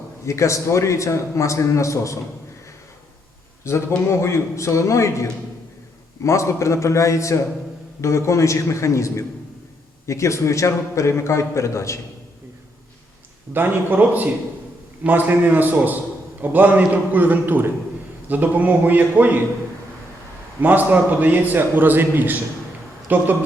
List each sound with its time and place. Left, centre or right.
0.3 s a man's voice: left
3.6 s a man's voice: left
13.5 s a man's voice: right
20.6 s a man's voice: right